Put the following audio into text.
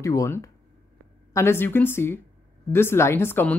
You want. And as you can see, this line has come on.